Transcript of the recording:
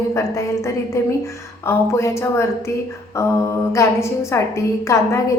करता येईल. तर इथे मी पोह्याच्या वरती गार्निशिंगसाठी कांदा घेतला.